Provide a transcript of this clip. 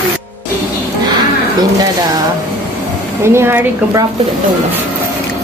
Pindah dah. Ini hari keberapa tak tahu lah.